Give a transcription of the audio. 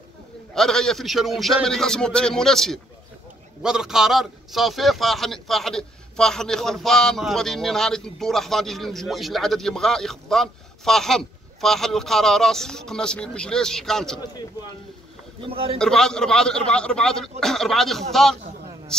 Ar ɣa yaf ca n umcan mani ɣas muṭṭi munasib. Wa d lqarar, ṣafi, farḥen, farḥen, farḥen ixeḍḍan, tuɣa dinni nhar-nni n ddura ḥḍan-d ij n lmejmuɛ, ij n lɛadad yemɣa ixeḍḍan, farḥen, farḥen lqarar-a, ṣeffqen-asen i lmejlis, ckan-ten. Rebɛa d ixeḍḍan.